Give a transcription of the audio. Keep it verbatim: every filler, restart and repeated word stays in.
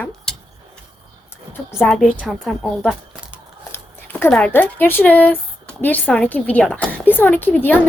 Çok güzel bir çantam oldu. Bu kadardı. Görüşürüz. Bir sonraki videoda. Bir sonraki video.